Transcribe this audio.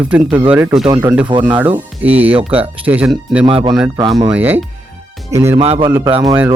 15 February 2024 నాడు ఈ యొక్క స్టేషన్ నిర్మాణ పనులు ప్రారంభమయ్యాయి. ఈ నిర్మాణ పనులు ప్రారంభమైన.